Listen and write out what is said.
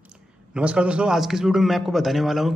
नमस्कार दोस्तों, आज की इस वीडियो में मैं आपको बताने वाला हूं।